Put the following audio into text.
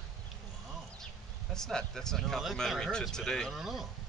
Wow. That's not complimentary to today. I don't know.